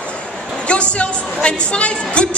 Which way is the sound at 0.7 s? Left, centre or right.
Left.